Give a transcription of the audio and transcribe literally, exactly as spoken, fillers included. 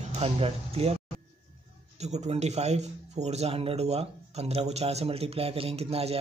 Hundred. Clear. देखो twenty five four ज़ा hundred हुआ, पंद्रह को चार से मल्टीप्लाई करेंगे कितना आ जाएगा।